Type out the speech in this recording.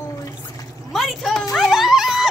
Muddy Toes.